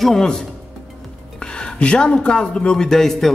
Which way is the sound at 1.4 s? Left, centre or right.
Centre.